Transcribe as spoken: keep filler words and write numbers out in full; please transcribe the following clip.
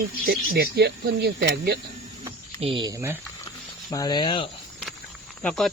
เด็ดเยอะผึ้งยิ่งแตกเยอะ นี่เห็นไหม มาแล้ว แล้วก็